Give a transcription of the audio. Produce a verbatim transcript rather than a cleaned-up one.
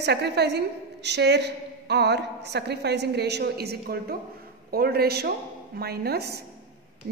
Sacrificing share or sacrificing ratio is equal to old ratio minus.